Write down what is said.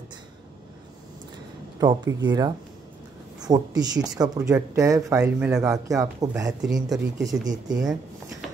Topic ये रहा, 40 sheets का प्रोजेक्ट है, फाइल में लगा के आपको बेहतरीन तरीके से देते हैं।